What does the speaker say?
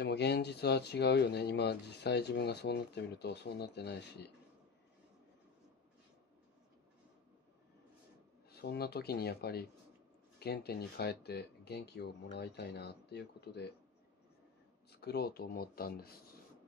でも現実は違うよね。今実際自分がそうなってみるとそうなってないし、そんな時にやっぱり原点に帰って元気をもらいたいなっていうことで作ろうと思ったんです。